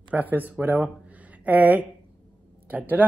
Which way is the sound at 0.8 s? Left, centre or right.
Centre.